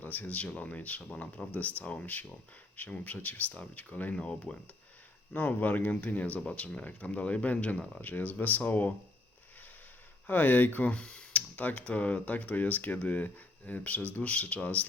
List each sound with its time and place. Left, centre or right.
0.0 s speech: left
4.1 s speech: left
5.3 s speech: left
10.2 s speech: left
10.9 s a sound: centre
11.5 s speech: left